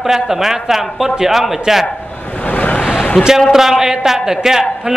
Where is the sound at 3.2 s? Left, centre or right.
Centre.